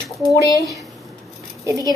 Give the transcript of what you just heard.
করে এদিকে।